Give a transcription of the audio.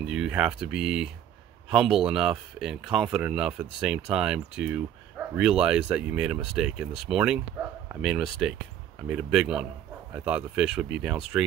You have to be humble enough and confident enough at the same time to realize that you made a mistake. And this morning, I made a mistake. I made a big one. I thought the fish would be downstream.